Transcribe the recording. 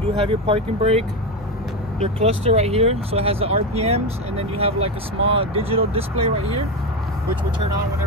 You have your parking brake, your cluster right here, so it has the RPMs, and then you have like a small digital display right here, which will turn on whenever.